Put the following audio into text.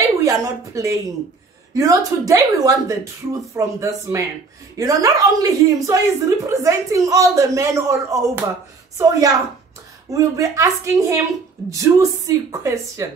We are not playing. You know, today we want the truth from this man. You know, not only him, so he's representing all the men all over. So yeah, we'll be asking him juicy questions.